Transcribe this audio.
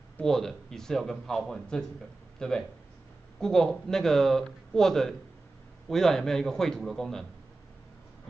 Word、Excel 跟 PowerPoint 这几个，对不对？Google 那个 Word，微软有没有一个绘图的功能？